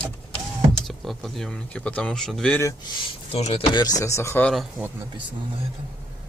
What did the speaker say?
Стеклоподъемники, потому что двери тоже это версия Сахара. Вот написано на этом.